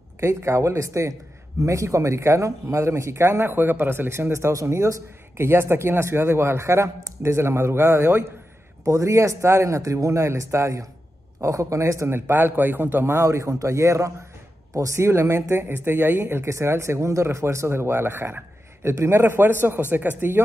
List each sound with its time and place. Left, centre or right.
0.2 s speech: right
4.1 s speech: right
5.4 s speech: right
8.8 s speech: right
9.8 s speech: right
12.1 s speech: right